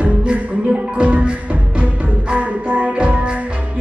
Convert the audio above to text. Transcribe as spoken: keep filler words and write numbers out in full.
Nyukun nyukun, nyukun I'm a tiger.